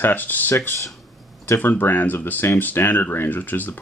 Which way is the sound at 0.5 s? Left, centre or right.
Left.